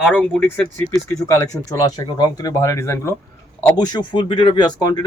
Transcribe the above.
আরং বুটিক্সের three piece কিছু collection চলে আসছে, একদম রং তুলি বাহারের ডিজাইনগুলো। অবশ্যই ফুল ভিডিওর ভিউয়ার্স কন্টিনিউ।